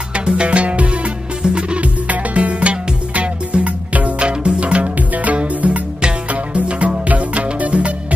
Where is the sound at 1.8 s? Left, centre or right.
Right.